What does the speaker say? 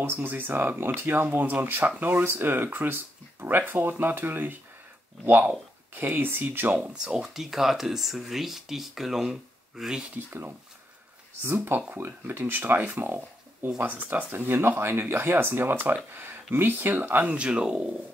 Muss ich sagen. Und hier haben wir unseren Chuck Norris, Chris Bradford natürlich. Wow, Casey Jones. Auch die Karte ist richtig gelungen. Richtig gelungen. Super cool. Mit den Streifen auch. Oh, was ist das denn? Hier noch eine. Ach ja, es sind ja mal zwei. Michelangelo.